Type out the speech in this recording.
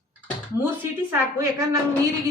3 ಸೀಟಿ ಸಾಕು, ಯಾಕಂದ್ರೆ ನಂಗೆ ನೀರಿಗೆ.